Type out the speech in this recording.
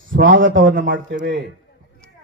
ಸ್ವಾಗತವನ್ನು ಮಾಡ್ತೇವೆ.